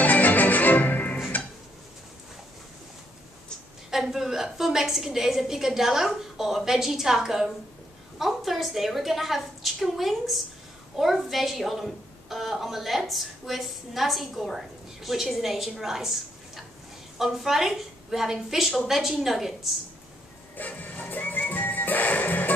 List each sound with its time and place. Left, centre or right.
0.0 s music: left
3.9 s a woman's voice: centre
20.5 s music: left